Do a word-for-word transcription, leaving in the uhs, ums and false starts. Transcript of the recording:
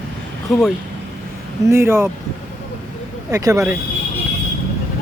খুবই নীরব একেবারে।